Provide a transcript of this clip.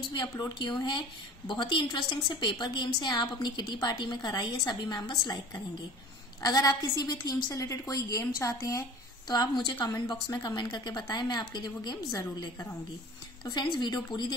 भी अपलोड किए हुए हैं, बहुत ही इंटरेस्टिंग से पेपर गेम्स हैं, आप अपनी किटी पार्टी में कराइए, सभी मेंबर्स लाइक करेंगे। अगर आप किसी भी थीम से रिलेटेड कोई गेम चाहते हैं तो आप मुझे कमेंट बॉक्स में कमेंट करके बताएं, मैं आपके लिए वो गेम जरूर लेकर आऊंगी। तो फ्रेंड्स, वीडियो पूरी।